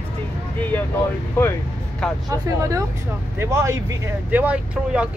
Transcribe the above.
6907 kanske. Han filmade också. Det var tror jag.